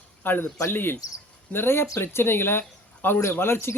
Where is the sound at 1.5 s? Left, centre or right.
Left.